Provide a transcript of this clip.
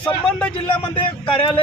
संबंध जिल्ह्यामध्ये कार्यालय.